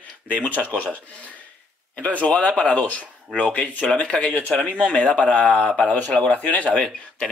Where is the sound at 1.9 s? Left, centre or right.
Left.